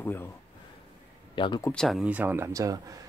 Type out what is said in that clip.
고요. 약을 꼽지 않은 이상 남자.